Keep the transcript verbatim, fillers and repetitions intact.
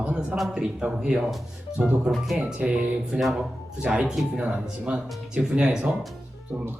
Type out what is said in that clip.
하는 사람들이 있다고 해요. 저도 그렇게 제 분야가 굳이 아이티 분야는 아니지만 제 분야에서 좀.